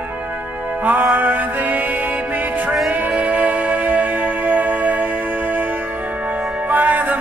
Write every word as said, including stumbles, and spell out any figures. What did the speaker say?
Are they betrayed by the